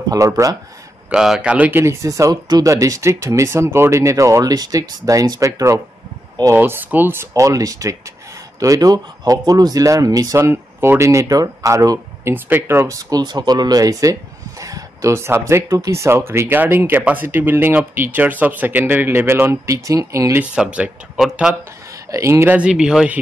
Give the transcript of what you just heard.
ফালৰ পৰা কালৈকে লিখিছে চাওক, to the District Mission Coordinator, all districts, the Inspector of all Schools, all district. তো এইটো সকলো জিলাৰ মিছন কোঅৰ্ডিনেটৰ আৰু inspector of schools সকললৈ আহিছে। তো ছাবজেক্টটো কি চাওক, regarding capacity building of teachers of secondary level on teaching English subject, অৰ্থাৎ ইংৰাজী বিষয়।